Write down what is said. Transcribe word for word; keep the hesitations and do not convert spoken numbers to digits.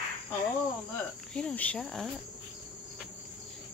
Oh, look. If you don't shut up.